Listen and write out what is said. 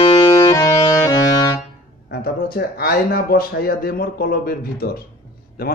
তারপর হচ্ছে আয়না বসাইয়া দে মোর কলবের ভিতর। যেমন।